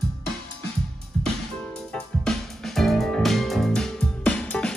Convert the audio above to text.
(no speech)